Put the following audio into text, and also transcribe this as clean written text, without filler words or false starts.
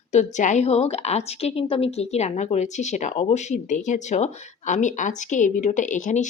তো যাই হোক, আজকে কিন্তু আমি কি কি রান্না করেছি সেটা অবশ্যই দেখেছো। আমি আজকে এই ভিডিওটা এখানেই।